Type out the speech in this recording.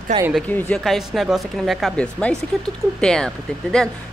Caindo. Aqui um dia cai esse negócio aqui na minha cabeça. Mas isso aqui é tudo com o tempo, tá entendendo?